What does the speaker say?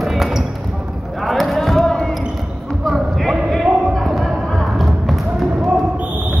Super.